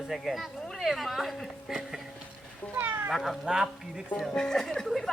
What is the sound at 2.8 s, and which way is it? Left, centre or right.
Speech, right.